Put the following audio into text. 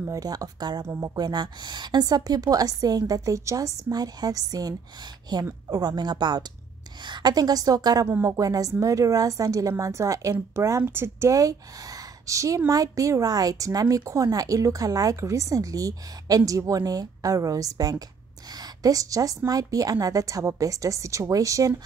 Murder of Karabo Mokoena, and some people are saying that they just might have seen him roaming about. I think I saw Karabo Mokoena's murderer, Sandile Mantsoe, in Bram today. She might be right. Nami khona ilook-alike recently and ndibone a Rosebank. This just might be another Thabo Bester situation.